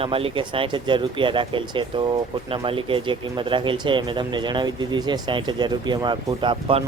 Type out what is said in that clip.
માલિકે 60,000 રૂપિયા રાખેલ છે. તો ખૂટના માલિકે જે કિંમત રાખેલ છે એ મેં તમને જણાવી દીધી છે. 60,000 રૂપિયામાં ખૂટ આપવાનું.